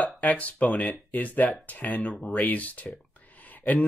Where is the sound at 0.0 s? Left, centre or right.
Left.